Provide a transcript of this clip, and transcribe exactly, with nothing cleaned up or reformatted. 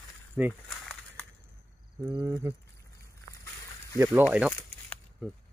นี่ เรียบร้อยเนาะ